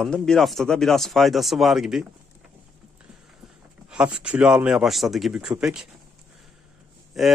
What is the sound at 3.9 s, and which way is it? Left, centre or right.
A man's voice, centre.